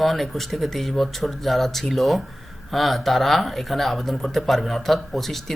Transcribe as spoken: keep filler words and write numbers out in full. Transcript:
একুশ থেকে তিরিশ বছর যারা ছিল, হ্যাঁ, তারা এখানে আবেদন করতে পারবেন। অর্থাৎ পঁচিশ।